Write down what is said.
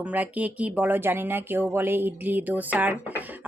তোমরা কে কী বলো জানি না, কেউ বলে ইডলি দোসার।